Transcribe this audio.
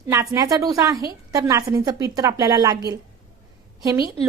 नाचण्याचा डोसा आहे तर नाचणीचं पीठ तर आपल्याला लागेल. हे मी.